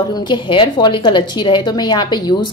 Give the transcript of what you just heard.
और उनके hair follicle अच्छी रहे। तो मैं यहाँ पे यूज़